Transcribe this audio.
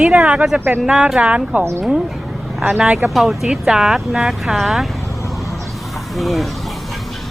นี่นะคะก็จะเป็นหน้าร้านของ นายกะเพราจี๊ดจ๊าดนะคะ นี่